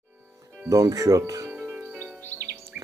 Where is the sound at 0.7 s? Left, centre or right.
Right.